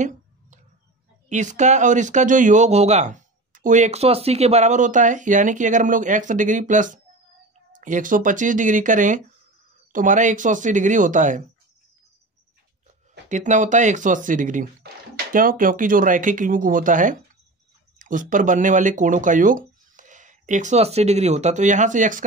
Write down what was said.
इसका और इसका जो योग होगा वो 180 के बराबर होता है, यानी कि अगर हम लोग x degree plus 125 degree करें तो हमारा 180 डिग्री होता है। कितना होता है? 180 डिग्री। क्यों? क्योंकि जो रैखिक युग्म होता है उस पर बनने वाले कोणों का योग 180 डिग्री होता है। तो यहाँ से x का